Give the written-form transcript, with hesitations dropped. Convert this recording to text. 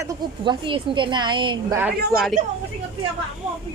Tuku buah ki wis kene ae, Mbak Ali, Bu Ali. Mesti ngerti awakmu.